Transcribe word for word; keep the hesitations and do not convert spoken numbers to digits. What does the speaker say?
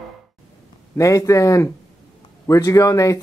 Nathan! Where'd you go, Nathan?